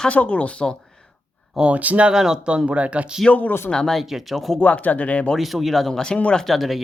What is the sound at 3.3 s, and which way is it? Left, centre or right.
Speech, left.